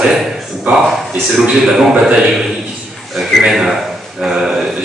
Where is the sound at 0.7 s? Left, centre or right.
Right.